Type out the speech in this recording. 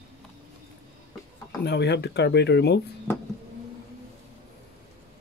Now we have the carburetor removed.